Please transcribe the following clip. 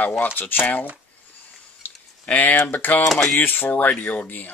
Watts a channel and become a useful radio again.